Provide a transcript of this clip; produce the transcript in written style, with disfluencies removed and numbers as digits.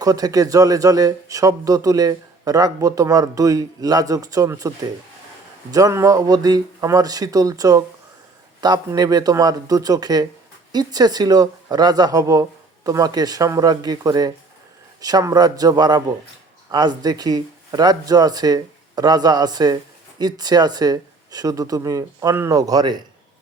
থেকে জলে জলে শব্দ তুলে রাখবো তোমার দুই লাজুক চঞ্চুতে। জন্ম অবধি আমার শীতল চোখ তাপ নেবে তোমার দু চোখে। ইচ্ছে ছিল রাজা হব, তোমাকে সাম্রাজ্ঞী করে সাম্রাজ্য বাড়াবো। আজ দেখি রাজ্য আছে, রাজা আছে, ইচ্ছে আছে, শুধু তুমি অন্য ঘরে।